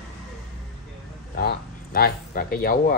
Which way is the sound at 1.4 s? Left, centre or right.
Left.